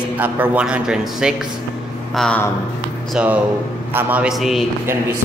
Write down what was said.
Upper 106. So I'm obviously going to be